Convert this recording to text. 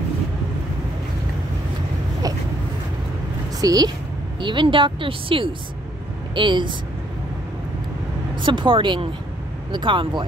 See? Even Dr. Seuss is supporting the convoy.